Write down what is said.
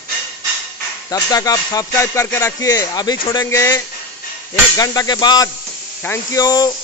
तब तक आप सब्सक्राइब करके रखिए। अभी छोड़ेंगे 1 घंटा के बाद। Thank you.